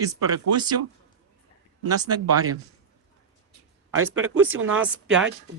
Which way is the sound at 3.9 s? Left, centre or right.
Right.